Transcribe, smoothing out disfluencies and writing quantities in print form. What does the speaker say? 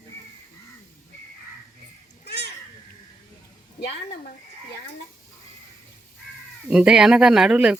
யானைம்மா, யானை. இந்த யானை தான் நடுவில்.